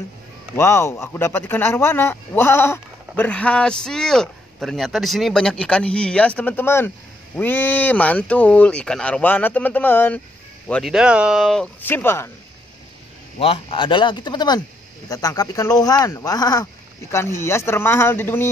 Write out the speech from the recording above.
Wow, aku dapat ikan arwana. Wah, berhasil. Ternyata di sini banyak ikan hias, teman-teman. Wih, mantul ikan arwana, teman-teman. Wadidaw, simpan. Wah, ada lagi, teman-teman. Kita tangkap ikan lohan. Wah, ikan hias termahal di dunia.